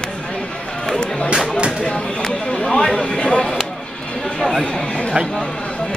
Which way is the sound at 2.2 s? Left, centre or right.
Centre.